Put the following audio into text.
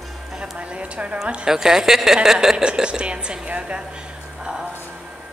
I have my leotard on. Okay. And I teach dance and yoga.